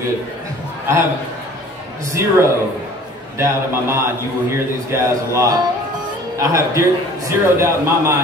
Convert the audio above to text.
Good. I have zero doubt in my mind you will hear these guys a lot. I have zero doubt in my mind.